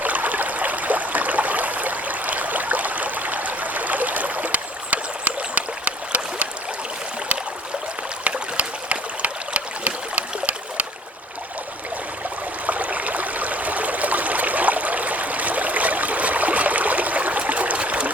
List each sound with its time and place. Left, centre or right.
0.0 s stream: right
8.2 s stream: right
12.6 s stream: right